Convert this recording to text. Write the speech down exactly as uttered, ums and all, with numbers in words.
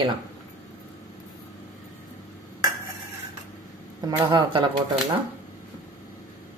இந்த மிளகா வத்தலை போட்டுடலாம்.